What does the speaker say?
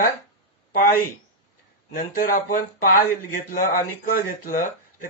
काय? पाळी. नंतर आपण पा घेतलं आणि क घेतलं तर.